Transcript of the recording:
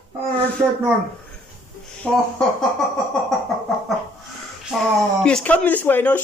Oh, that's good one. Oh. You just come this way and I'll